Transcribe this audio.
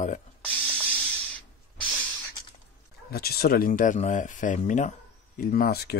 L'accessorio all'interno è femmina, il maschio.